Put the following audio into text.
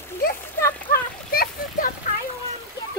This is the pile I'm getting.